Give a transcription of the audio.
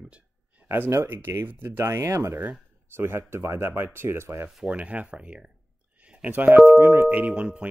As a note, it gave the diameter, so we have to divide that by 2. That's why I have 4.5 right here. And so I have 381.